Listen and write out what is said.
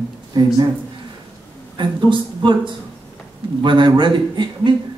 They met. And those words, when I read it, I mean,